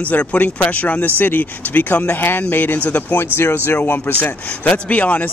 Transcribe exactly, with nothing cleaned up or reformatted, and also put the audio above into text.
That are putting pressure on the city to become the handmaidens of the zero point zero zero one percent. Let's be honest.